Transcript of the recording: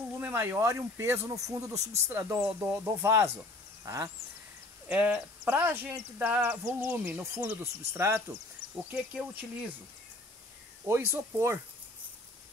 Volume maior e um peso no fundo do vaso. Tá? Para a gente dar volume no fundo do substrato, o que que eu utilizo? O isopor.